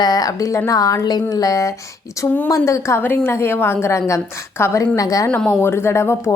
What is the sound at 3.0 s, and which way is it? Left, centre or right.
A woman's voice, left.